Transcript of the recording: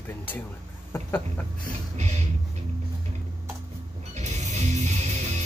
In tune.